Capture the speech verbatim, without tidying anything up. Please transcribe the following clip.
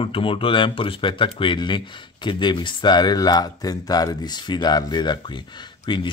Molto molto tempo rispetto a quelli che devi stare là a tentare di sfilarli da qui. Quindi.